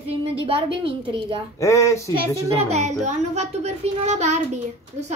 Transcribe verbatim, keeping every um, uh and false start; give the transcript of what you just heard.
Film di Barbie mi intriga. Eh sì, cioè, sembra bello, hanno fatto perfino la Barbie, lo sai.